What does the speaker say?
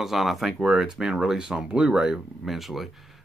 I think, where it's being released on Blu-ray eventually.